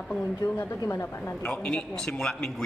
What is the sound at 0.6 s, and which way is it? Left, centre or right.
Speech, left.